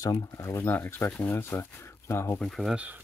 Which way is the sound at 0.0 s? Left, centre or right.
Left.